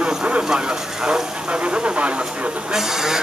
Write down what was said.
でも回ります。曲げでも回りますっていうやつですね。